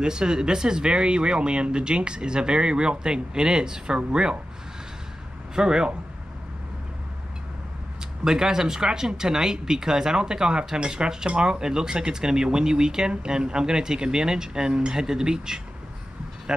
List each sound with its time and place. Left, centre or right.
0.0 s speech: centre
5.6 s speech: centre
8.2 s speech: centre